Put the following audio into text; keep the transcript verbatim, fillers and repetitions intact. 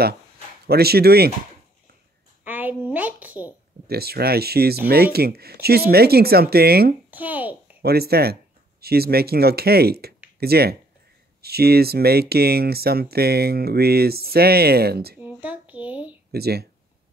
What is she doing? I'm making. That's right. She's making. She's making something. Cake. What is that? She's making a cake. 그지? She's making something with sand. Ducky. 그지?